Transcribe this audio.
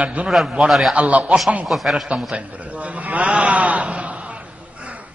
দুনোটার বর্ডারে আল্লাহ অসংখ্য ফেরেশতা মোতায়েন করে।